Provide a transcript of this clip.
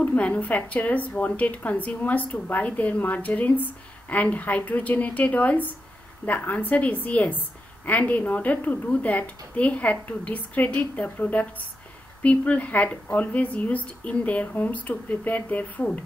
Manufacturers wanted consumers to buy their margarines and hydrogenated oils? The answer is yes, and in order to do that, they had to discredit the products people had always used in their homes to prepare their food.